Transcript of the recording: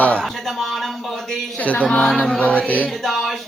Shatamanam Bhavati. Shatamanam Bhavati. శతాయుష్.